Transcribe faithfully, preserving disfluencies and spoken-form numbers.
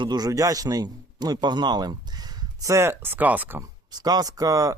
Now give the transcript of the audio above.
Дуже вдячний. Ну і погнали. Це сказка. Сказка.